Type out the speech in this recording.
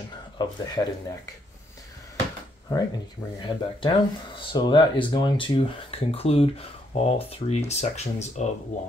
Of the head and neck. All right, and you can bring your head back down. So that is going to conclude all three sections of long.